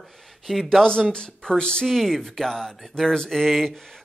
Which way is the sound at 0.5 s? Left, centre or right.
Centre.